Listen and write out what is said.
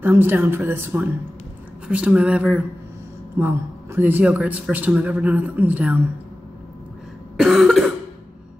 Thumbs down for this one. First time I've ever, well, for these yogurts, first time I've ever done a thumbs down.